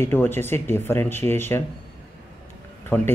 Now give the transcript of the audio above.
22 వచ్చేసి డిఫరెన్షియేషన్, 20.